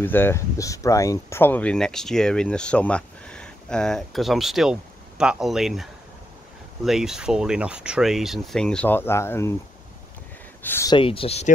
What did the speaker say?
The spraying probably next year in the summer, because I'm still battling leaves falling off trees and things like that, and seeds are still.